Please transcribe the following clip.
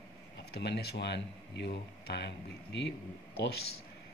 After minus 1, you time with the cos.